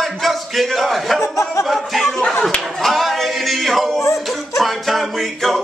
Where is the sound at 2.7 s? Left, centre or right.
Centre.